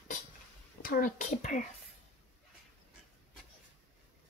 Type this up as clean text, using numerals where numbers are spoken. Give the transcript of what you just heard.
Toilet keeper.